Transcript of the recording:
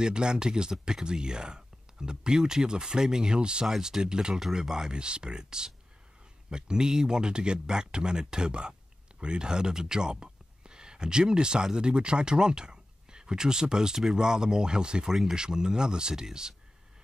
The Atlantic is the pick of the year, and the beauty of the flaming hillsides did little to revive his spirits. McNee wanted to get back to Manitoba, where he'd heard of a job, and Jim decided that he would try Toronto, which was supposed to be rather more healthy for Englishmen than other cities.